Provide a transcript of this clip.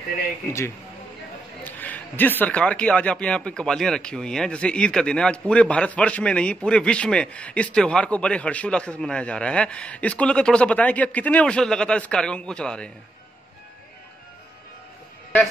जी, जिस सरकार की आज आप यहाँ पे कवालियाँ रखी हुई हैं, जैसे ईद का दिन है, आज पूरे भारतवर्ष में नहीं पूरे विश्व में इस त्यौहार को बड़े हर्षोल्लास से मनाया जा रहा है। इसको लेकर थोड़ा सा बताएं कि आप कितने वर्षों से लगातार इस कार्यक्रम को चला रहे हैं?